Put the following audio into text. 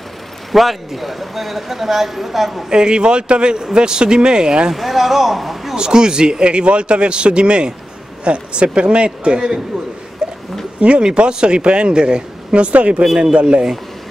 Guardi, è rivolta verso di me, eh. Scusi, è rivolta verso di me. Se permette. Io mi posso riprendere, non sto riprendendo a lei.